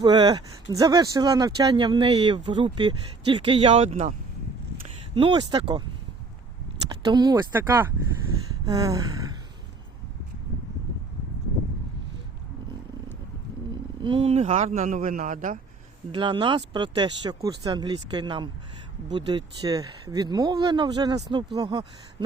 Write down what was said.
Завершила навчання в неї в групі тільки я одна. Ну, ось тако. Тому ось така. Ну, негарна новина, да? Для нас про те, що курси англійської нам будуть відмовлено вже наступного.